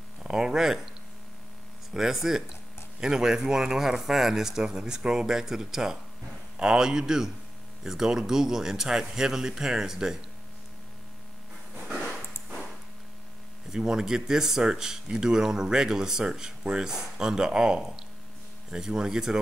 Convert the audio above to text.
All right. So that's it. Anyway, if you want to know how to find this stuff, let me scroll back to the top. All you do is go to Google and type Heavenly Parents Day. If you want to get this search, you do it on the regular search where it's under all. And if you want to get to the